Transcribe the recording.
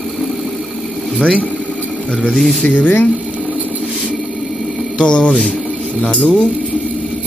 ¿Veis? El Bedini sigue bien. Todo va bien. La luz.